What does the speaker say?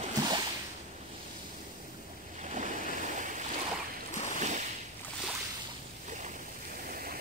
(no speech)